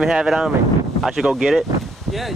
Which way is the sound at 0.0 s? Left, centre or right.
Centre.